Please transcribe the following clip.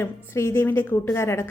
ശ്രീദേവിന്റെ കൂട്ടുകാരടക്കം.